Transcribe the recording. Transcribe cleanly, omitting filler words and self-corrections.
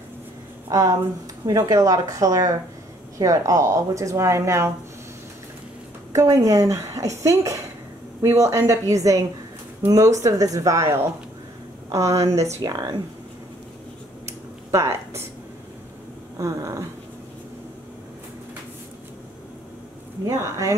We don't get a lot of color here at all, which is why I'm now going in. I think we will end up using most of this vial on this yarn, but yeah,